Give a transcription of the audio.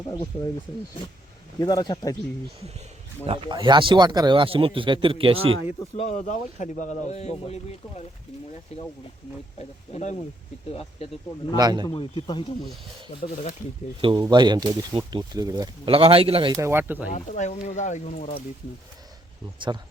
काय गोष्ट आहे दिसायची. ही जरा छाटायची. हे अशी वाट करावी अशी म्हणतोस काय तिरकी अशी? हा, इथं स्लो जावं की खाली बघा जावं slow. मुळे बिळे तोडायला लागतील, मुळे असे गावघडी मुळे पाय. कुठं आहे मुळे? तिथं असते तर तोड. नाही, नाही. इथं मुळे, तिथं आहे मुळे त्या दगड घातली ते. तो बाई आणि त्या दिवशी मोठी मोठी दगड मला काय हाय गेला काय काय वाटत आहे. आता आहे मी जाळ घेऊन वर आलो इथनं. मग चला.